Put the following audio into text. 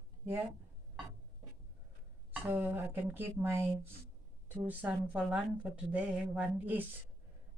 Yeah. So I can give my two son for lunch for today, one each.